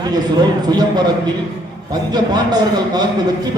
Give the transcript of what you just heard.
சுயம்பரத்தில் பஞ்ச பாண்டவர்கள் கலந்து வெற்றி.